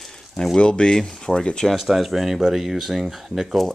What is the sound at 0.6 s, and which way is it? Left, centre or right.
Speech, centre.